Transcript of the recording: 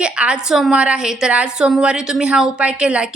आज सोमवार आहे, तर आज सोमवारी तुम्ही हा उपाय केला.